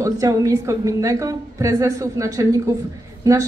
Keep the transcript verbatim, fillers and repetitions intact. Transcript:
Oddziału Miejsko-Gminnego, prezesów, naczelników naszych.